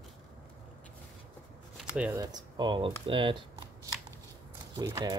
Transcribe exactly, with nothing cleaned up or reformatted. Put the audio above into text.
So yeah, that's all of that. We have.